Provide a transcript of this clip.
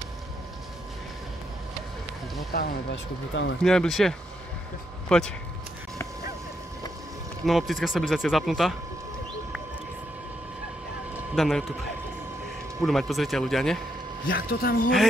Brutálne, Braško, brutálne. Nie, bližšie. Poď. No, optická stabilizácia zapnutá. Dám na YouTube. Budú mať pozretia ľudia, nie? Jak to tam horí?